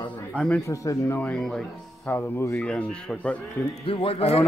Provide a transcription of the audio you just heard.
I'm interested in knowing like how the movie ends. Like what? I don't.